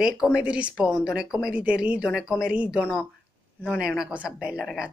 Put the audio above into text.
E come vi rispondono, e come vi deridono, e come ridono. Non è una cosa bella, ragazzi.